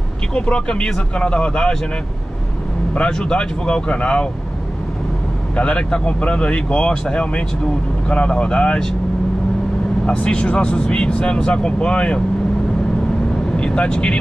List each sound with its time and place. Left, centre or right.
0.3 s speech: left
3.1 s speech: centre
5.6 s speech: left
10.0 s speech: left
13.6 s speech: left